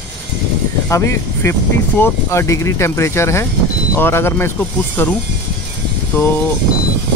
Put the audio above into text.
अभी 54 degree temperature है और अगर मैं इसको पुश करूं तो।